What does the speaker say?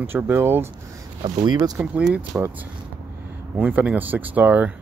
Hunter build. I believe it's complete, but I'm only finding a 6-star.